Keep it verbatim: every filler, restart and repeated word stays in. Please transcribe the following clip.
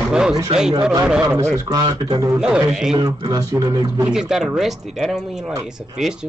Close. Hey, Make sure you guys like, hold on, hold on, hold on, comment, hold on. Subscribe, hit that notification No, it ain't. Bell, and I'll see you in the next video. He just got arrested. That don't mean like it's official.